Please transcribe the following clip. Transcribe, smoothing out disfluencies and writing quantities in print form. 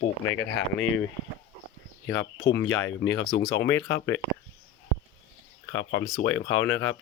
ปลูกในกระถางนี่ ครับพุ่มใหญ่แบบนี้ครับสูง 2 เมตรครับเนี่ย ครับความสวยของเขานะครับ